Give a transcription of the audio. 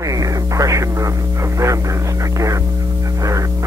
Impression of them is, again, they're